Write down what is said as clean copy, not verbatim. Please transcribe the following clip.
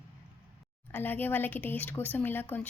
అలాగే వాళ్ళకి టేస్ట్ కోసం ఇలా కొంచెం.